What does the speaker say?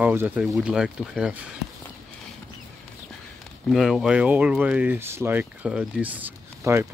House that I would like to have. You know, I always like this type